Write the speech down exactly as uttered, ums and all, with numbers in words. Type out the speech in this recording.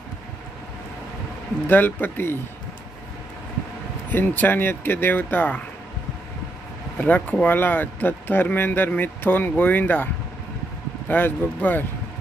दलपति, इंसानियत के देवता, रखवाला, धर्मेंद्र, मिथुन, गोविंदा, राज बब्बर।